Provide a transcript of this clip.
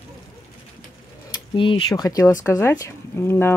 И еще хотела сказать, на